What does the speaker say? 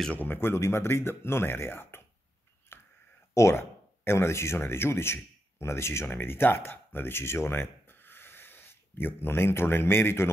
Come quello di Madrid non è reato. Ora, è una decisione dei giudici, una decisione meditata, una decisione. Io non entro nel merito e non